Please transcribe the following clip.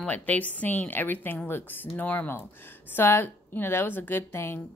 What they've seen, everything looks normal. So, you know, that was a good thing.